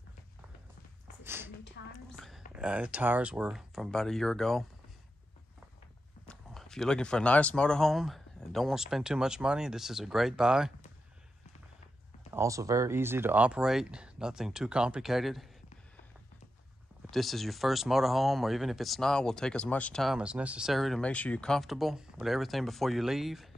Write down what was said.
Is it new tires? The tires were from about a year ago. If you're looking for a nice motorhome and don't want to spend too much money, this is a great buy. Also very easy to operate, nothing too complicated. If this is your first motorhome, or even if it's not, we'll take as much time as necessary to make sure you're comfortable with everything before you leave.